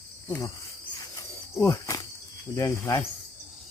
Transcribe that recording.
โอ้เนาะ โอ้ย มดแดงหลาย